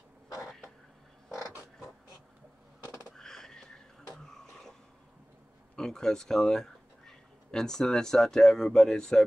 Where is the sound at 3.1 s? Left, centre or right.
Centre.